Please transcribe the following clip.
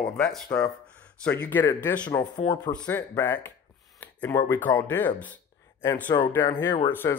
Of that stuff. So you get additional 4% back in what we call DIBS. And so down here where it says